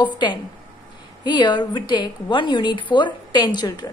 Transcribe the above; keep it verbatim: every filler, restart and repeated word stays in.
Of ten. Here we take one unit for ten children.